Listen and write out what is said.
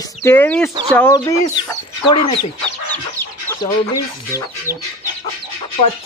23, 24, कोड़ी नहीं, 24, 25।